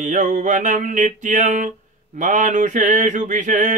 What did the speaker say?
यौवनं नित्यं मानुषेषु।